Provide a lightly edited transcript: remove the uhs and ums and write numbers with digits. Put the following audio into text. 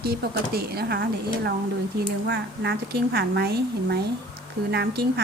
กี้ปกตินะคะ เดี๋ยวเอลองดูอีกทีนึงว่าน้ำจะกลิ้งผ่านไหมเห็นไหมคือน้ำกลิ้งผ่าน